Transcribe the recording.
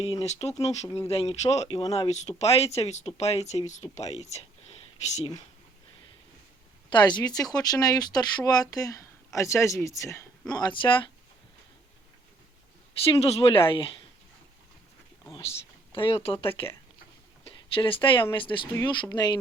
Її не стукнув, щоб ніде нічого, і вона відступається, відступається і відступається. Всім. Та звідси хоче нею старшувати, а ця звідси. Ну, а ця всім дозволяє. Ось. Та й ото таке. Через те я вмисне стою, щоб неї.